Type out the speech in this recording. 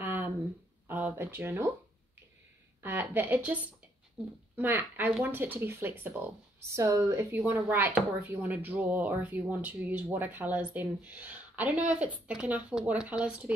of a journal. That it just, I want it to be flexible. So if you want to write, or if you want to draw, or if you want to use watercolors, then I don't know if it's thick enough for watercolors, to be